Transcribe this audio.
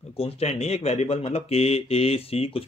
Constant नहीं, एक variable, मतलब के ए सी कुछ।